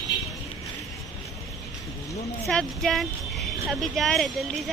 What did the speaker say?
सब जन अभी जा रहे, जल्दी।